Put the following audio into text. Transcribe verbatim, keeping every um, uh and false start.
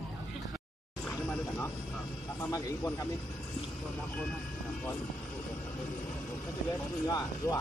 มาด้วยกันเนาะ ครับมามากี่คนครับนี่ สามคนครับ สามคน ก็จะได้คุณว่ารั่ว